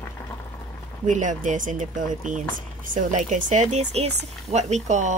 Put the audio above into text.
We love this in the Philippines. So like I said, this is what we call